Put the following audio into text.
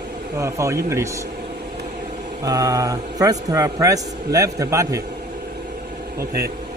For English. First press left button. Okay.